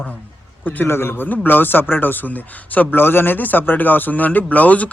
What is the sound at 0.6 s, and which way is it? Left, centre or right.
A man's voice, left.